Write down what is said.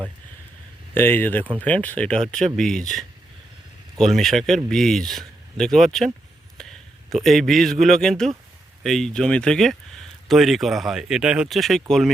এই যে দেখুন ফ্রেন্ডস, এটা হচ্ছে বীজ, কলমি শাকের বীজ দেখতে পাচ্ছেন। তো এই বীজগুলো কিন্তু এই জমি থেকে তৈরি করা হয়। এটাই হচ্ছে সেই কলমি।